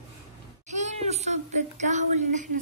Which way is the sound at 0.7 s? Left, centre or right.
Centre.